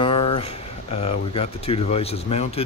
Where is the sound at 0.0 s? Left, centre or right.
Centre.